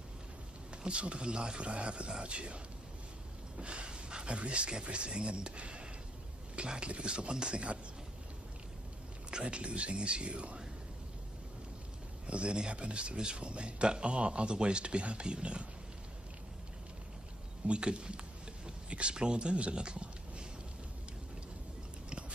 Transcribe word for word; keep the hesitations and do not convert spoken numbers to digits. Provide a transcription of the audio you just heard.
What sort of a life would I have without you? I risk everything and gladly, because the one thing I dread losing is you. You're the only happiness there is for me. There are other ways to be happy, you know. We could explore those a little.